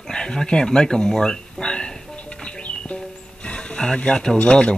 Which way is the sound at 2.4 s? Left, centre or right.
Left.